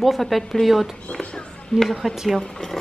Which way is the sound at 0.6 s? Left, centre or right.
Centre.